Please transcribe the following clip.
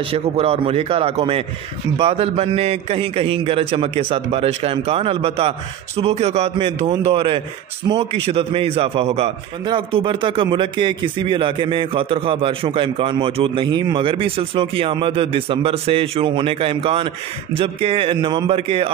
शेखुपुरा और मुल्हिका इलाकों में बादल बनने, कहीं कहीं गरज चमक के साथ बारिश का इम्कान। अलबत्ता सुबह के औकात में धुंध और स्मोक की शिद्दत में इजाफा होगा। 15 अक्टूबर तक मुल्क के किसी भी इलाके में खातरख्वाह बारिशों का इम्कान मौजूद नहीं। मगरबी सिलसिलों की आमद दिसंबर से शुरू होने का इम्कान, जबकि नवंबर के